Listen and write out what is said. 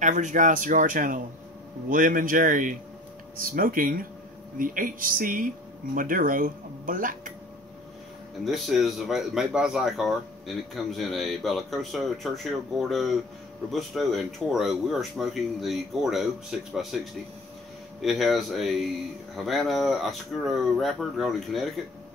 Average Guy Cigar Channel, William and Jerry, smoking the HC Maduro Black. And this is made by Xikar, and it comes in a Belicoso, Churchill, Gordo, Robusto, and Toro. We are smoking the Gordo 6x60. It has a Havana Oscuro wrapper grown in Connecticut.